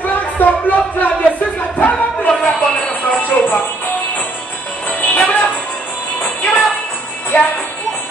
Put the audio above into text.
Clarkson blood clot, your sister, tell them. Yeah.